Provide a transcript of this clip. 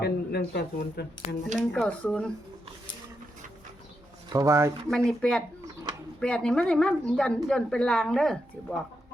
เป็น190จ้ะแม่นบ่ 190 เพราะว่า มันนี่8 8นี่มันสิมาย่อนย่อนเป็นลางเด้อสิบอก